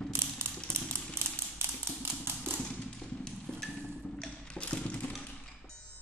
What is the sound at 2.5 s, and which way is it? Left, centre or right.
Tap, centre.